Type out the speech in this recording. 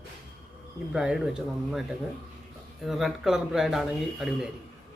ഈ ബ്രൈഡ് വെച്ച് നന്നായിട്ടങ്ങ്, red colour bride ആണെങ്കിൽ അടിപൊളിയായിരിക്കും.